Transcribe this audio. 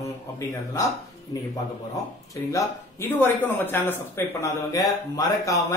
அப்படிங்கறதெல்லாம் இன்னைக்கு பார்க்க போறோம். சரிங்களா? இது வரைக்கும் நம்ம சேனலை சப்ஸ்கிரைப் பண்ணாதவங்க மறக்காம.